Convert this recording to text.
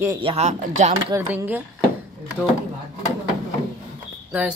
ये यहाँ जाम कर देंगे। तो।